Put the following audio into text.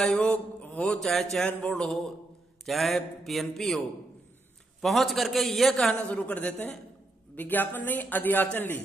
आयोग हो, चाहे चयन बोर्ड हो, चाहे पीएनपी हो, पहुंच करके ये कहना शुरू कर देते हैं, विज्ञापन नहीं अधियाचन लीजिए।